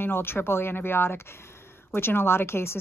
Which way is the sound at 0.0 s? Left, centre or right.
Left.